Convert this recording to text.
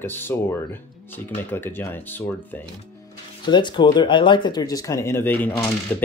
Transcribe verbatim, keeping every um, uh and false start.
A sword. So you can make like a giant sword thing. So that's cool. They're, I like that they're just kind of innovating on the